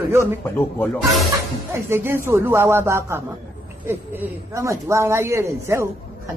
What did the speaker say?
Yóò mi. Pẹ̀lú ògùn Ọlọ́run. Ẹ ṣe Jésù Olúwa wa bá a kà mọ́. Rọ́mọ̀ tí wàá ráyè rẹ̀ ń sẹ́ o.